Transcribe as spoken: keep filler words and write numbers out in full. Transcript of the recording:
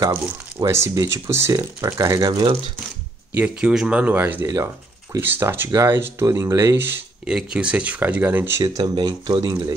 Cabo U S B tipo C para carregamento. E aqui os manuais dele, ó. Quick Start Guide, todo em inglês. E aqui o certificado de garantia também todo em inglês.